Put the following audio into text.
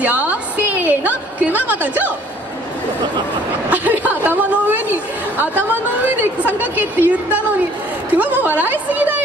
よ。せーの、熊本城。あれ、頭の上で三角形って言ったのに、熊も笑いすぎだよ。